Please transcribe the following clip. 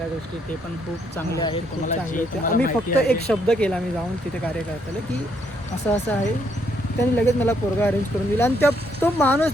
गोष्टी ते पण खूप चांगले आहेत. तुम्हाला खूप चांगले होते. जी तुम्हाला माहिती आम्ही फक्त आहे. एक शब्द केला, मी जाऊन तिथे कार्यकर्त्याला की असं असं आहे, त्यांनी लगेच मला पोरगा अरेंज करून दिला आणि तो माणूस.